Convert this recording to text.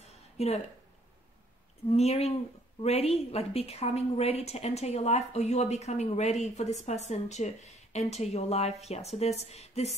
you know, nearing ready, like becoming ready to enter your life, or you are becoming ready for this person to enter your life here. So there's this